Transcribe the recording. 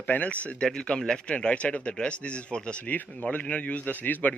Panels that will come left and right side of the dress. This is for the sleeve. Model did not use the sleeves, but